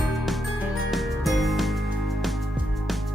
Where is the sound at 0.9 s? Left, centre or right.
Centre.